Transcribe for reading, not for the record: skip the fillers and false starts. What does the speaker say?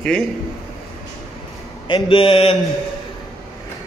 Okay? And then,